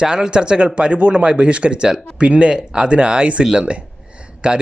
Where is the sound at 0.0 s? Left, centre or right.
Right.